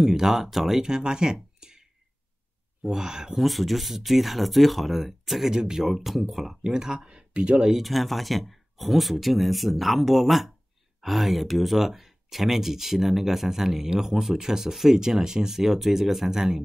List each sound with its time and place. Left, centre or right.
0.0 s speech: centre
0.8 s speech: centre
3.3 s speech: centre
5.5 s speech: centre
6.6 s speech: centre
7.2 s speech: right
7.8 s speech: centre